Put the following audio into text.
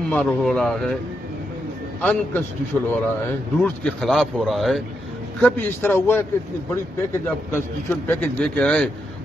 हो रहा है, अनकॉन्स्टिट्यूशनल हो रहा है, रूल्स के खिलाफ हो रहा है। कभी इस तरह हुआ है कि इतनी बड़ी पैकेज आप कॉन्स्टिट्यूशन पैकेज लेके आए?